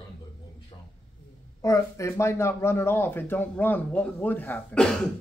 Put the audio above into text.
Run, but it won't be strong. Or it might not run at all. If it don't run, what would happen?